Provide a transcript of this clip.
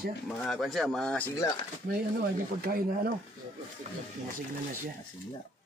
Mga kwan siya, masigla. May ano, may pagkain na ano. Masigla na siya. Masigla.